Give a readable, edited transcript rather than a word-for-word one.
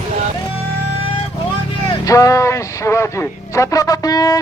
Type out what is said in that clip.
Jai Shivaji. Chhatrapati.